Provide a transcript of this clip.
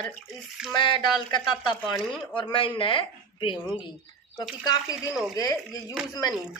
इसमें डाल के ताता पानी और मैं इन्हें भेऊंगी, क्योंकि काफ़ी दिन हो गए ये यूज़ में नहीं।